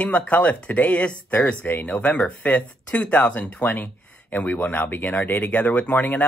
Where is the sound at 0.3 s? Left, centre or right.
Left.